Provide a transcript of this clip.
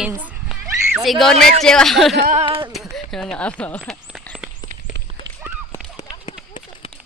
Si Gonet siya. Mga apaw.